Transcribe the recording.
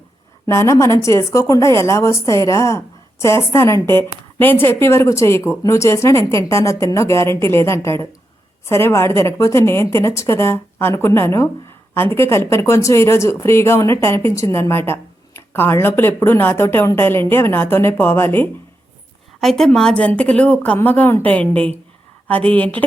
నాన్న మనం చేసుకోకుండా ఎలా వస్తాయిరా, చేస్తానంటే నేను చెప్పే వరకు చెయ్యకు, నువ్వు చేసినా నేను తింటానో తిన్నో గ్యారంటీ లేదంటాడు. సరే వాడు తినకపోతే నేను తినొచ్చు కదా అనుకున్నాను, అందుకే కలిపాను. కొంచెం ఈరోజు ఫ్రీగా ఉన్నట్టు అనిపించింది అనమాట. కాళ్ళ నొప్పులు ఎప్పుడూ నాతోటే ఉంటాయిలేండి, అవి నాతోనే పోవాలి. అయితే మా జంతికలు కమ్మగా ఉంటాయండి. అది ఏంటంటే